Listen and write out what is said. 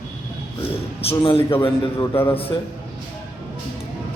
সোনালিকা ব্র্যান্ডের রোটার আছে।